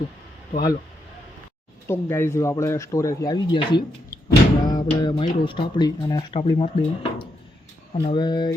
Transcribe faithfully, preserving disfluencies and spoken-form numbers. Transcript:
તો હાલો. તો ગાઈઝ, આપણે સ્ટોરેથી આવી ગયા છીએ અને હવે આપણે માર્યો સ્ટાપડી અને સ્ટાપડી મારી દઈએ અને હવે.